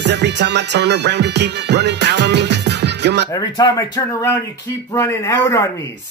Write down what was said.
Every time I turn around, you keep running out on me. You're my Every time I turn around, you keep running out on me.